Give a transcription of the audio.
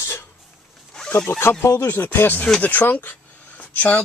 A couple of cup holders and I pass through the trunk. Child.